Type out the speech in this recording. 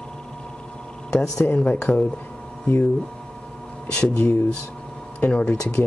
That's the invite code you should use in order to get.